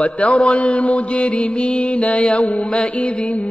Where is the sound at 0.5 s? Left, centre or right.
Left.